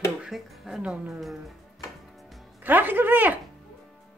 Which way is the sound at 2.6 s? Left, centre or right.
Right.